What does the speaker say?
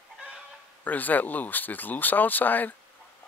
Or is that loose? Is loose outside?